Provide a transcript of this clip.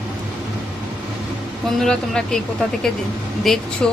বন্ধুরা, তোমরা কে কোথা থেকে দেখছো?